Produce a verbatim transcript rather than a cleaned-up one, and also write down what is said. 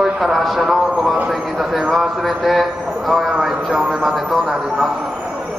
駅から発車のごばん線銀座線はすべて青山一丁目までとなります。